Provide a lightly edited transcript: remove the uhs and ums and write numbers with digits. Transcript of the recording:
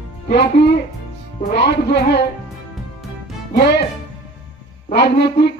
क्योंकि वार्ड जो है ये राजनीतिक।